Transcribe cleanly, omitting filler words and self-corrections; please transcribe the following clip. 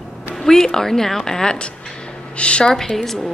We are now at Sharpay's